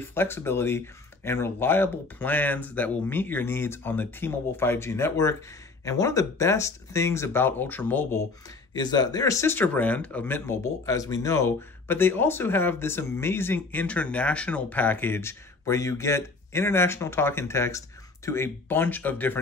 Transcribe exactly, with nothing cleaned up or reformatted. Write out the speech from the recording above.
Flexibility and reliable plans that will meet your needs on the T-Mobile five G network. And one of the best things about Ultra Mobile is that they're a sister brand of Mint Mobile, as we know, but they also have this amazing international package where you get international talk and text to a bunch of different